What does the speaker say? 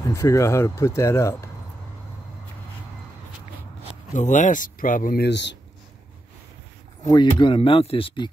And figure out how to put that up. The last problem is where you're going to mount this,